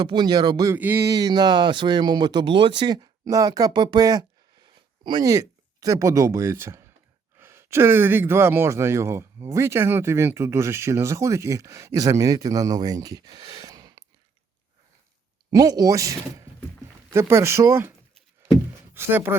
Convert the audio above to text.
Сапун я робив і на своєму мотоблоці на КПП. Мені це подобається. Через рік-два можна його витягнути, він тут дуже щільно заходить і замінити на новенький. Ну ось. Тепер що? Все.